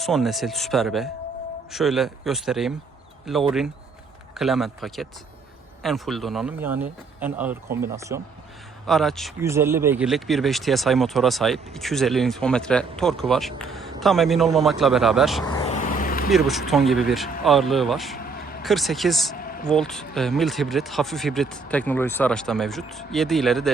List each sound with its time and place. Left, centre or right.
0.0 s speech: centre
15.4 s vehicle: centre
16.3 s speech: centre
18.2 s vehicle: left
18.6 s speech: centre
19.4 s a sound: left
19.6 s speech: centre